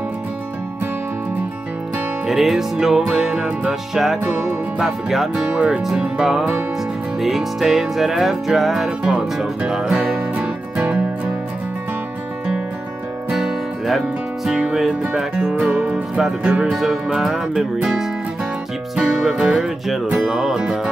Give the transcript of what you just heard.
And it's knowing I'm not shackled by forgotten words and bonds, the ink stains that have dried upon some line. That keeps you in the back roads by the rivers of my memories, keeps you ever gentle on my